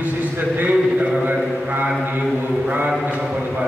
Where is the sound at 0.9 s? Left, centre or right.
Centre.